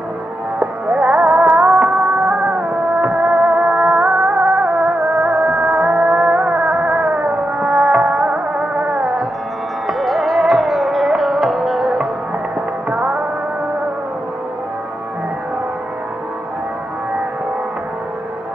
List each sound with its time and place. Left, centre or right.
0.6 s music: centre
9.8 s music: centre